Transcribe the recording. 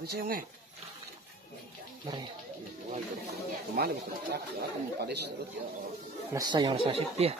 Mari. Nasa yang rasa sip ya.